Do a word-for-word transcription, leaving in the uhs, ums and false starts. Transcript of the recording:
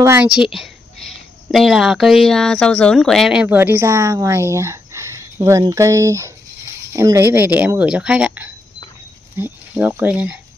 Ba anh chị, đây là cây rau dớn của em, em vừa đi ra ngoài vườn cây em lấy về để em gửi cho khách ạ. Đấy, gốc cây này này.